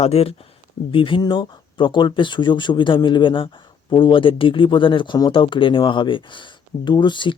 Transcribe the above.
তাদের বিভিন্ন প্রকল্পের সুযোগ সুবিধা মিলবে না। পড়ুয়াদের ডিগ্রি প্রদানের ক্ষমতাও কেড়ে নেওয়া হবে। দূর।